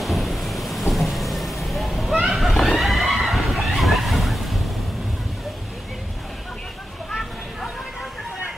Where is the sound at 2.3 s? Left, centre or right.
Centre.